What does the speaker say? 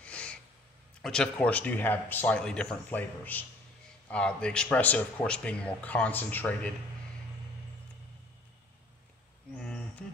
which of course do have slightly different flavors. The espresso, of course, being more concentrated.